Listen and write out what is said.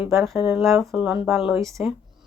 এবার কেরেলার ফলন ভালো হয়েছে।